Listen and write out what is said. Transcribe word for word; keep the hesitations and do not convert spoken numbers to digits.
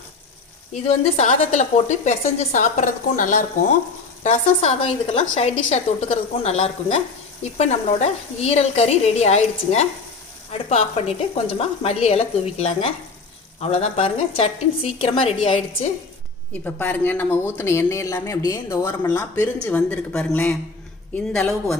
இது வந்து சாதத்தில் போட்டு பிசைஞ்சு சாப்பிட்றதுக்கும் நல்லாயிருக்கும். ரசம் சாதம் இதுக்கெல்லாம் சைட் டிஷ்ஷாக தொட்டுக்கிறதுக்கும் நல்லாயிருக்குங்க. இப்போ நம்மளோட ஈரல் கறி ரெடி ஆயிடுச்சுங்க. அடுப்பை ஆஃப் பண்ணிவிட்டு கொஞ்சமாக மல்லி இலை தூவிக்கலாங்க. அவ்வளோதான் பாருங்கள், சட்டுன்னு சீக்கிரமாக ரெடி ஆயிடுச்சு. இப்போ பாருங்கள், நம்ம ஊற்றின எண்ணெய் எல்லாமே அப்படியே இந்த ஓரமெல்லாம் பிரிஞ்சு வந்திருக்கு பாருங்களேன். இந்த அளவுக்கு.